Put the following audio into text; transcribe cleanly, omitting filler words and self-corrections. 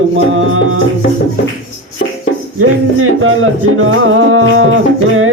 ఎన్ని తలచినా.